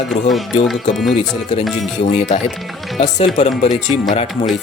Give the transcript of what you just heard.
गृह उद्योग कबनूर इचलकरंजी घेऊन येत आहेत अस्सल परंपरेची मराठमोळी.